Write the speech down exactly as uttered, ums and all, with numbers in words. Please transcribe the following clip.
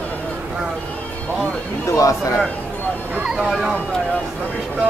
இந்துவாசர யுக்தாயாம்.